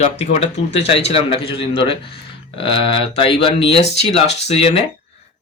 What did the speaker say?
আপনি খুব একটা তুলতে চাইছিলাম না কিছুদিন ধরে, তাই এবার নিয়ে এসেছি লাস্ট সিজনে।